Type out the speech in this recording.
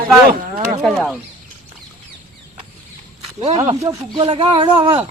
એક જ આવો. લે, બીજો ફુગ્ગો લગાવો હેડો હવે.